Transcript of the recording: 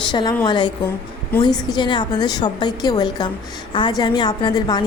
আসসালামু আলাইকুম, মহিষ কিচেনে আপনাদের সবাইকে welcome. আজ আমি আপনাদের বানিয়ে